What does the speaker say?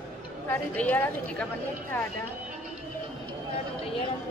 Kaardii xayyaaraa keenya qabannee taa'aadha. Kaardii xayyaaraa.